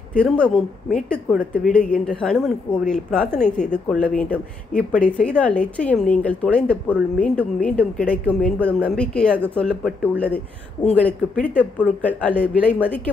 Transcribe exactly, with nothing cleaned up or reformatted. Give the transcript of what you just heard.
திரும்பவும் மீட்டு கொடுத்து விடு என்று ஹனுமன் கோவிலில் பிரார்த்தனை செய்து கொள்ள வேண்டும். இப்படி செய்தால் நிச்சயம் நீங்கள் தொலைந்த பொருள் மீண்டும் மீண்டும் கிடைக்கும் என்பதும் நம்பிக்கையாக சொல்லப்பட்டு உள்ளது. உங்களுக்கு பிடித்த பொருட்கள் அல்லது விலை மதிக்க